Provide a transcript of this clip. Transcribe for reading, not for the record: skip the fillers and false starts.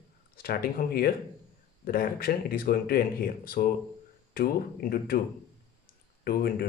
Starting from here, the direction it is going to end here. So 2 into 2, 2 into